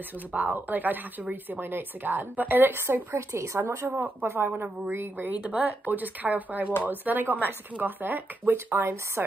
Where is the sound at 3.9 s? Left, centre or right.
Right.